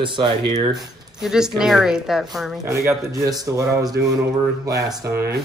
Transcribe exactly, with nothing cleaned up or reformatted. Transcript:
This side here. You just kinda, narrate that for me. Kind of got the gist of what I was doing over last time.